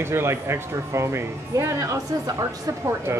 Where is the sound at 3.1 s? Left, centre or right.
Right.